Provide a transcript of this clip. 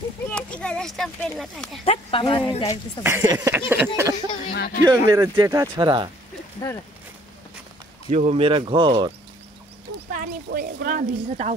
यतिको जस्तो पेन लगाएको। यो मेरो जेठा छोरा, यो हो मेरो घर। पानी। पुरा भिजेछ।